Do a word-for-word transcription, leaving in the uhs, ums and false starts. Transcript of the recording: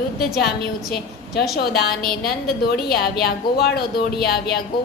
યુદ્ધ જામ્યું છે. જશોદા અને નંદ દોડી આવ્યા. ગોવાળો દોડી આવ્યા.